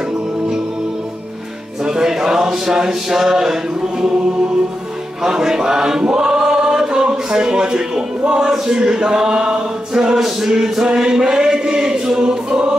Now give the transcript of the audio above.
谷，走在高山深谷，他会伴我同开花结果。我知道这是最美的祝福。